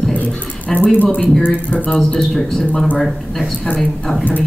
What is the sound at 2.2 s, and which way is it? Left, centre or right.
A woman's voice, centre.